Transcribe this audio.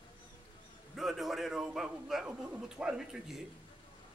Noneho rero umutware w'icyo gihe.